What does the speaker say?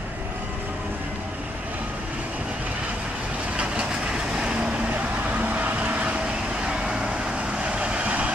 (no speech)